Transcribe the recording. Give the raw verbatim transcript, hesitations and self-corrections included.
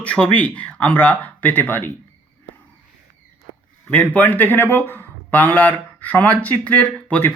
ছবি আমরা পেতে পারি। মেন পয়েন্ট দেখে নেব। বাংলার সমাজচিত্রের প্রতিফলন।